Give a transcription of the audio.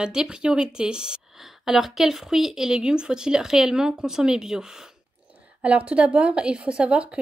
Des priorités. Alors, quels fruits et légumes faut-il réellement consommer bio? Alors tout d'abord, il faut savoir que